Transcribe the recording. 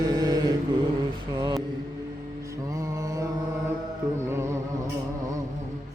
Guru Satnam.